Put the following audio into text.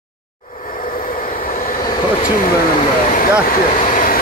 Koçum benim be. Gel gel.